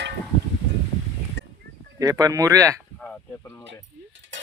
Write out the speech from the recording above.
हे पण मुर्या. हा, ते पण मुरे.